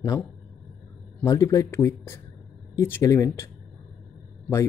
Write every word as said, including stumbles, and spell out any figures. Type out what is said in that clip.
Now multiply it with each element by